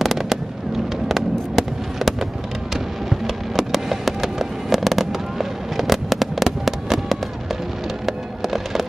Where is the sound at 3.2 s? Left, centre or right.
Centre.